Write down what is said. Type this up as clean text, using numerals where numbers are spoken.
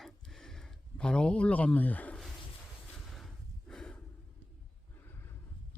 바로 올라가면.